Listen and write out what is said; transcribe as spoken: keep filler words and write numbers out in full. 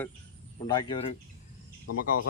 ഉണ്ടാക്കിയവർ നമുക്ക് അവസാനം.